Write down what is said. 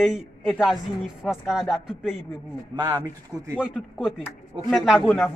Etazini, Frans, Kanada, tout peyi pre pou ou. Miami, tout kote. Woy, tout kote. Ok, mèt Lagonav.